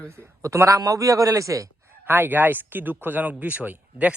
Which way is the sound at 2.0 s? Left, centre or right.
Right.